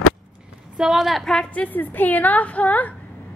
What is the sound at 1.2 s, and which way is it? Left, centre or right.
Speech, centre.